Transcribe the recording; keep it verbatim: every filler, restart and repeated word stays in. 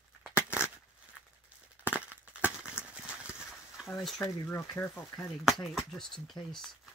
I always try to be real careful cutting tape just in case.